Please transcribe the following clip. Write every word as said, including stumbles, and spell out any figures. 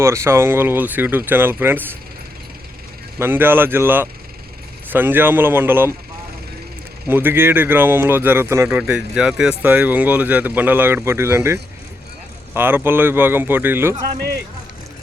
Varsha Ongole Bulls YouTube channel friends. Nandyal జిల్లా సంజామల మండలం ముదిగేడు గ్రామంలో జరుగుతున్నటువంటి జాతీయ స్థాయి ఒంగోలు జాతి బండలాగడి పోటీలు అండి. ఆరుపల్ల విభాగం పోటీలు.